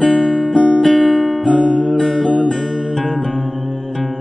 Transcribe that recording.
(no speech)